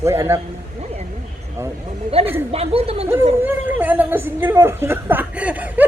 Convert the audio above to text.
Uy, anak. Ay, ano? Oh. Gani, bago naman to. Ano, may anak na single mo.